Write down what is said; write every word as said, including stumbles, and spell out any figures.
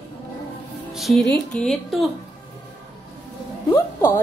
Xeriquito. Não pode.